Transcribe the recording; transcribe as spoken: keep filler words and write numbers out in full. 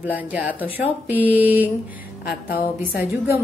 Belanja atau shopping, atau bisa juga.